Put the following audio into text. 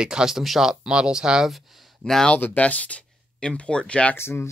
Custom shop models have. Now the best import Jackson.